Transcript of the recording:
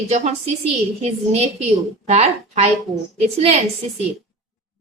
যখন শিশির, his Nephew, তার ভাইপো। কে ছিলেন? শিশির।